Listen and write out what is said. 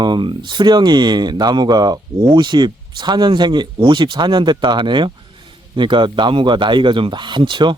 수령이 나무가 54년 됐다 하네요. 그러니까 나무가 나이가 좀 많죠.